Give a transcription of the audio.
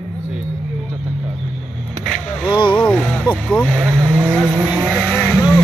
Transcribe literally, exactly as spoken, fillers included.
Sì, tutto attaccato. Oh, oh, poco?